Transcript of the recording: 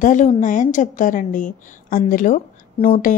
ఉన్నాయని చెప్తారండి. అందులో 100.